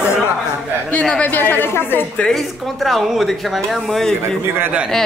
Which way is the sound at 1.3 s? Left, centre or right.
Left.